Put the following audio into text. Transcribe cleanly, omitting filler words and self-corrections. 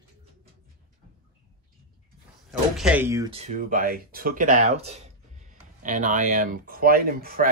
Okay, YouTube, I took it out and I am quite impressed.